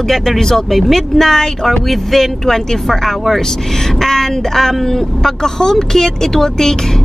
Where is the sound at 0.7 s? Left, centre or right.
Centre.